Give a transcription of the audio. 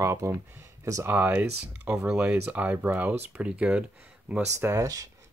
Problem. His eyes, overlays eyebrows, pretty good. Mustache.